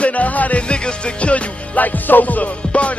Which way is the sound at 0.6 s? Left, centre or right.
Left.